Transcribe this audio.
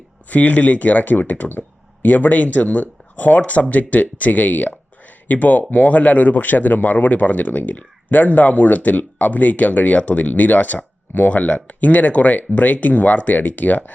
ഫീൽഡിലേക്ക് ഇറക്കി വിട്ടിട്ടുണ്ട്. എവിടെയും ചെന്ന് ഹോട്ട് സബ്ജക്റ്റ് ചികയുക. ഇപ്പോൾ മോഹൻലാൽ ഒരു പക്ഷേ അതിന് മറുപടി പറഞ്ഞിരുന്നെങ്കിൽ, രണ്ടാം ഊഴത്തിൽ അഭിനയിക്കാൻ കഴിയാത്തതിൽ നിരാശ മോഹൻലാൽ, ഇങ്ങനെ കുറേ ബ്രേക്കിംഗ് വാർത്തയടിക്കുക.